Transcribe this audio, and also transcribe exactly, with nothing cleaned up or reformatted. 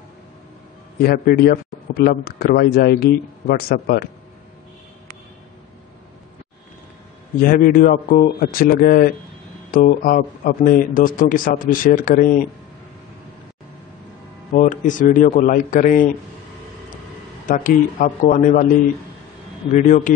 यह P D F उपलब्ध करवाई जाएगी व्हाट्सएप पर। यह वीडियो आपको अच्छी लगे तो आप अपने दोस्तों के साथ भी शेयर करें और इस वीडियो को लाइक करें ताकि आपको आने वाली वीडियो की।